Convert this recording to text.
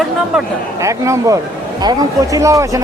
এক নম্বরটা। এক নম্বর। একদম কচি লাউ আছে।